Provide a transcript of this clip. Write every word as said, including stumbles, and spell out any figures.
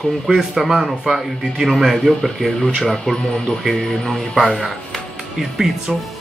Con questa mano fa il ditino medio, perché lui ce l'ha col mondo che non gli paga il pizzo.